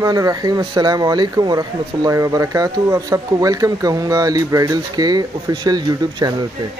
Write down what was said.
रहीम। अस्सलाम वालेकुम वरहमतुल्लाहि वबरकातुहू। आप सबको welcome कहूँगा अली ब्राइडल्स के official YouTube channel पे।